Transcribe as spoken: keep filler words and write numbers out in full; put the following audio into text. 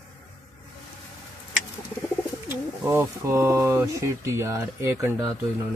ओफो शिट यार, एक अंडा तो इन्होंने।